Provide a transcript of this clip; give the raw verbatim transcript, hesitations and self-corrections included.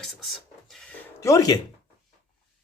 Diyor ki.